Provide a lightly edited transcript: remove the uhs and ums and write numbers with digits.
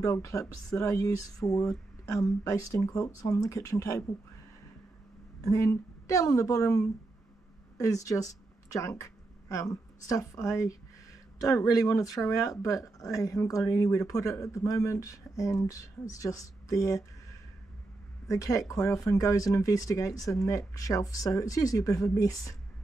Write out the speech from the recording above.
Dog clips that I use for basting quilts on the kitchen table. And then down on the bottom is just junk, stuff I don't really want to throw out, but I haven't got anywhere to put it at the moment, and it's just there. The cat quite often goes and investigates in that shelf, so it's usually a bit of a mess.